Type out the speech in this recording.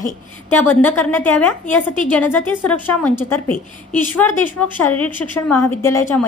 आहे, त्या बंद करण्यात याव्या. यासाठी जनजाती सुरक्षा मंचतर्फे ईश्वर देशमुख शारीरिक शिक्षण महाविद्यालयाच्या.